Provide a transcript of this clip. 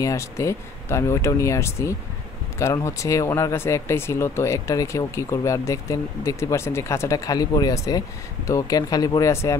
আসতে, তো আমি ওইটাও নিয়ে আসছি। কারণ হচ্ছে ওনার কাছে একটাই ছিল, তো একটা রেখে ও কী করবে। আর দেখতে পাচ্ছেন যে খাঁচাটা খালি পড়ে আছে, তো কেন খালি পড়ে আছে?